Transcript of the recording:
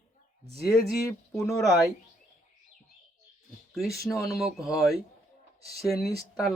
যে জীব পুনরায় কৃষ্ণ উন্মুখ হয়, সে নিষ্ঠা।